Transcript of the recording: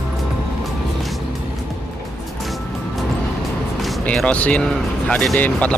Ini Rosin HDD 485.